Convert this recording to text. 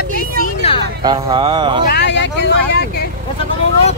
Piscina. Ajá. Ya quedó, ya que. Eso como vos.